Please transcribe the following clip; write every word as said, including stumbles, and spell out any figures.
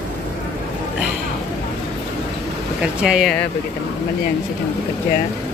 Bekerja ya bagi teman-teman yang sedang bekerja.